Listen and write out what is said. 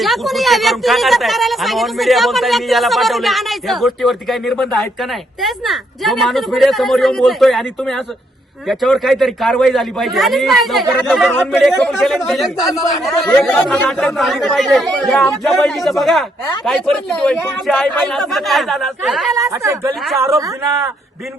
ज्या कोणी या करून काय व्यक्तीने जर करायला करताय आणि ऑन मीडिया सांगितलं त्या पण बोलताय मी याला व्यक्तीला समोर आणायचं. पाठवलंय. या गोष्टीवरती काही निर्बंध आहेत का नाही? तेच ना, ज्या जो माणूस व्यक्तीने मीडिया समोर येऊन बोलतोय आणि तुम्ही असं, त्याच्यावर काहीतरी कारवाई झाली पाहिजे आणि झालीच पाहिजे. लवकरात लवकर ऑन मीडिया कबूल केले ना त्यांनी. एक तासात अटक झाली पाहिजे. या आमच्या बहिणीचं बघा काय परिस्थिती होईल. तुमची आई बहीण असती तर काय झालं असतं? काय झालं असतं? असे गलिच्छ आरोप बिना बिन.